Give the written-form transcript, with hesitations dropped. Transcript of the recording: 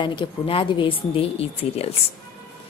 పునాది వేసిందే ఈ సీరియల్స్.